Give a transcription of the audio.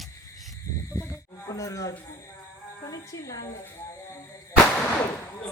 కొనుక్కున్నారు కావచ్చు. కొనిచ్చిండు.